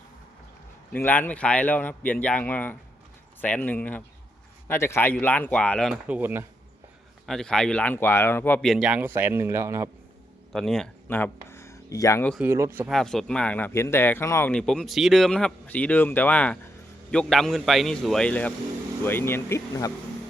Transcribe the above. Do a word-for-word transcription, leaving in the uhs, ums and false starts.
หนึ่งล้านไม่ขายแล้วนะครับ เปลี่ยนยางมา แสนหนึ่งนะครับ น่าจะขายอยู่ล้านกว่าแล้วนะทุกคนนะ น่าจะขายอยู่ล้านกว่าแล้วนะเพราะว่าเปลี่ยนยางก็แสนหนึ่งแล้วนะครับ ตอนนี้นะครับ อีกอย่างก็คือรถสภาพสดมากนะครับเห็นแต่ข้างนอกนี่ผมสีเดิมนะครับ สีเดิมแต่ว่ายกดำขึ้นไปนี่สวยเลยครับ สวยเนียนกริบนะครับ